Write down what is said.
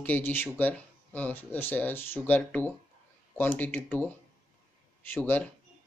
Kg sugar, sugar 2, quantity 2 sugar.